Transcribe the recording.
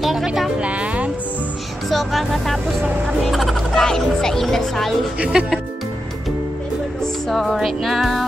Kami ng plants. So, kakatapos lang kami magkain sa Inasal. So, right now,